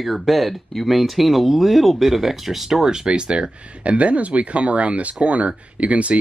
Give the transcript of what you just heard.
Bigger bed, you maintain a little bit of extra storage space there. And then as we come around this corner, you can see